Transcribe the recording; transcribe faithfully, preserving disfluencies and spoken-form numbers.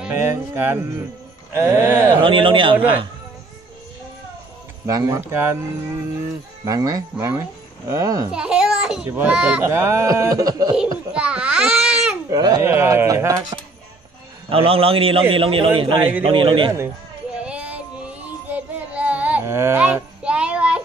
แพงกัน เออ ลองนี่ลองนี่อ่ะ ดังไหม กัน ดังไหมดังไหมเออ สิบ่ทิมกัน ทีมกัน ใจว่าสิฮัก เอาลองลองดีลองดีลองดีลองดีลองดีลองดีลองดี เออ ใจว่า